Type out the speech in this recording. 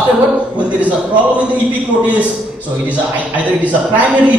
Afterward, when there is a problem in the epiglottis, so it is either it is a primary